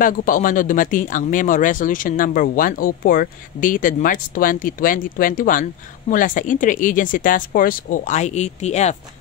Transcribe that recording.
Bago pa umano dumating ang Memo Resolution No. 104 dated March 20, 2021 mula sa Interagency Task Force o IATF.